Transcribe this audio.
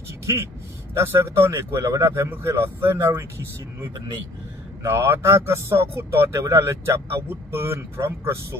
22 တၢ်ဆၢကတီၢ်န့ၣ် ကွဲးလီၤဝဲဒၣ်ဖဲမုၢ်ဃ့ၢ်လီၤ 3 နၣ်ရံၣ် 27 ပနံး တၢ်ကစီၣ်ခိၣ်တီတဲဝဲဒၣ်လၢ จับอาวุธปืนพร้อมกระสุ